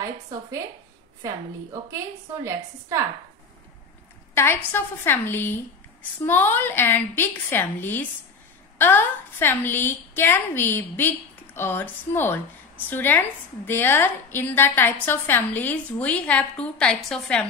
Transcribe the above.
Types of a family. Okay, so let's start. Types of a family: small and big families. A family can be big or small. Students, there in the types of families we have two types of families.